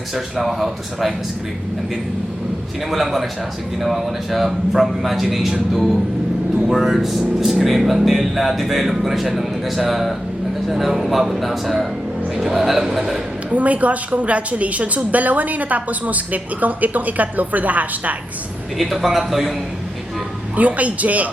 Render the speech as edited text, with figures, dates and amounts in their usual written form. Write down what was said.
Search lang ako how to write a script. And then, sinimulan ko na siya. So, ginawa ko na siya from imagination to words, to script, until na-develop ko na siya hanggang sa na umabot na ako sa medyo alam ko na talaga. Oh my gosh, congratulations. So, dalawa na yung natapos mo script, itong ikatlo for the hashtags. Ito pangatlo yung kay Jay. Yung kay Je.